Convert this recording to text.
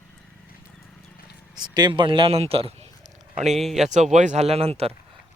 Stem बनल्यानंतर आणि याचं वय झाल्यानंतर.